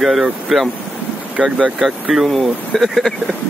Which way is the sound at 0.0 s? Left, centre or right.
Centre.